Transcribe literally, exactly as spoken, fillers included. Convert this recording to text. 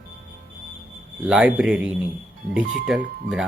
લાઇબ્રેરીની digital જ્ઞાન.